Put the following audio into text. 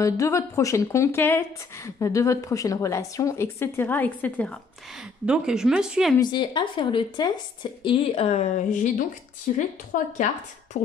De votre prochaine conquête, de votre prochaine relation, etc., etc. Donc je me suis amusée à faire le test et j'ai donc tiré trois cartes pour